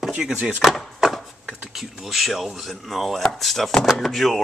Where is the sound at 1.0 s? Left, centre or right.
Centre.